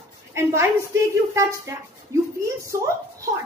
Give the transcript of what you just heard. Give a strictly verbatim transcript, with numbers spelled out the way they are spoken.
and by mistake you touch that, you feel so hot.